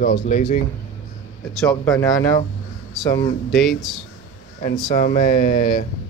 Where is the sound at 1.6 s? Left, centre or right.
Centre.